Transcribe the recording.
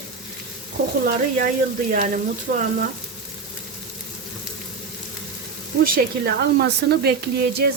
Kokuları yayıldı yani mutfağıma. Bu şekilde almasını bekleyeceğiz.